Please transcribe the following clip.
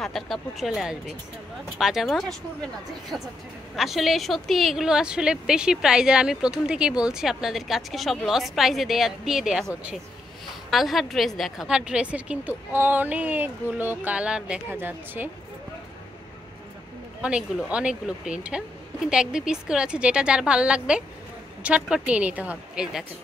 হাতার কাপড় চলে আসবে, পাজামা। আসলে সত্যি এগুলো আসলে বেশি প্রাইজের, আমি প্রথম থেকেই বলছি আপনাদেরকে, আজকে সব লস প্রাইজে দিয়ে দেয়া হচ্ছে। আলহার ড্রেস দেখা, আলহার ড্রেসের কিন্তু অনেকগুলো কালার দেখা যাচ্ছে, অনেকগুলো অনেকগুলো প্রিন্ট। হ্যাঁ, কিন্তু এক দুই পিস করে আছে, যেটা যার ভালো লাগবে ঝটপট নিয়ে নিতে হবে। এই দেখেন।